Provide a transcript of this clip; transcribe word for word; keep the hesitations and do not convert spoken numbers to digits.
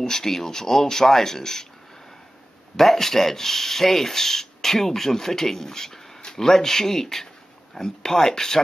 Steels, all sizes, bedsteads, safes, tubes and fittings, lead sheet and pipes.